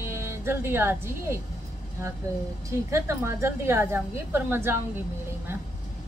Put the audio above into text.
जल्दी आ जाइए। ठीक है, तो मैं जल्दी आ जाऊंगी, पर मैं जाऊंगी मेले में।